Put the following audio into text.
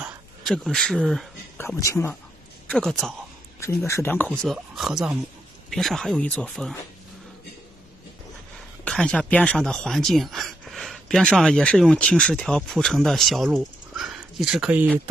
这个是看不清了，这个早，这应该是两口子合葬墓。边上还有一座坟。看一下边上的环境，边上也是用青石条铺成的小路，一直可以。